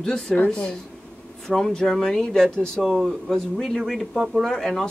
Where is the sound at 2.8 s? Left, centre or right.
Centre.